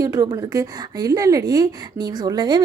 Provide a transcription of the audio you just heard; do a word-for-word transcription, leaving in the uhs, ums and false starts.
விட்டுருவ போல இருக்கு. இல்லை இல்லடி, நீ சொல்லவே.